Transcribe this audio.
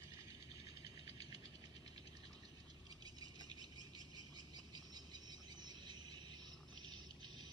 (no speech)